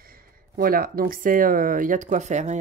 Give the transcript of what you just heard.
Voilà, donc c'est il y a de quoi faire, hein.